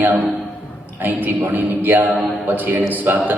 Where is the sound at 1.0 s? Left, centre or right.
Right.